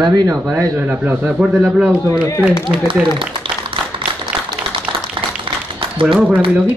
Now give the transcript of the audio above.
Para mí no, para ellos el aplauso. Fuerte el aplauso para los tres mosqueteros. Bueno, vamos con la milonguita.